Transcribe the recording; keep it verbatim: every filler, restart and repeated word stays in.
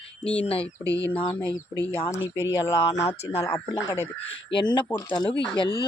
நீ என்ன இப்படி, நான் என்ன இப்படி, யார் நீ பெரிய ஆளா, நான் சின்ன ஆளா, அப்படிலாம் கிடையாது. என்னை பொறுத்த அளவுக்கு எல்லா.